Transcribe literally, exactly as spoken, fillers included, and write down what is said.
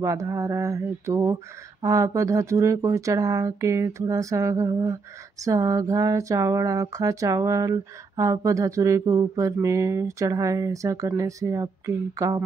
बाधा आ रहा है तो आप धतूरे को चढ़ा के थोड़ा सा सघा चावल, आखा चावल आप धतूरे के ऊपर में चढ़ाएं। ऐसा करने से आपके काम।